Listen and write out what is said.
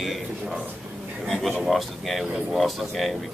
If we would have lost this game, we would have lost this game.